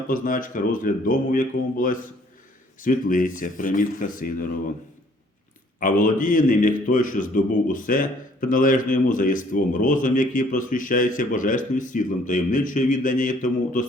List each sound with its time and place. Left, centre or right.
0.1 s a man's voice: left
5.8 s a man's voice: left